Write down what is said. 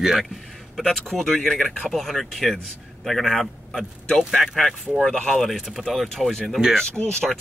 Like, but that's cool, dude. You're gonna get a couple hundred kids that are gonna have a dope backpack for the holidays to put the other toys in. Then when school starts